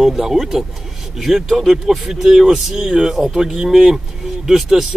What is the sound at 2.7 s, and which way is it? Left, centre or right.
Speech, centre.